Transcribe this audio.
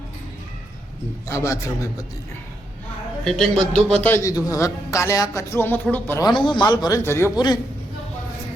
આ બાથરૂમ એ પતી ગયું, ફિટિંગ બધું પતાવી દીધું. હવે કાલે આ કચરું આમાં થોડું ભરવાનું હોય, માલ ભરીને જરીઓ પૂરી.